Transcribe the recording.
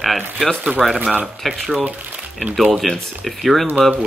Add just the right amount of textural indulgence. If you're in love